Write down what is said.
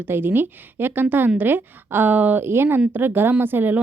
ಇದ್ದೀನಿ. ಯಾಕಂತ ಅಂದರೆ ಏನಂತಾರೆ, ಗರಂ ಮಸಾಲೆ ಎಲ್ಲ.